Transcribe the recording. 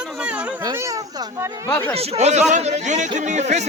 Bakın O zaman yönetimi.